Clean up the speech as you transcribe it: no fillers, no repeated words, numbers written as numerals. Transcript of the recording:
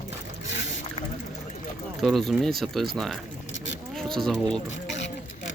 Хто розуміється, той знає, що це за голуби.